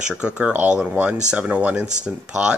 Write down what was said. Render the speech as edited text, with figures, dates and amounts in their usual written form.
Pressure cooker, all-in-one, 701 Instant Pot.